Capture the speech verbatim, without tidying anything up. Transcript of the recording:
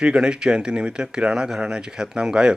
श्री गणेश जयंतीनिमित्त किराणा घराण्याचे ख्यातनाम गायक.